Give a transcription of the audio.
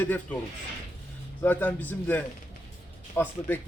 Hedef doğrultusunda. Zaten bizim de aslında.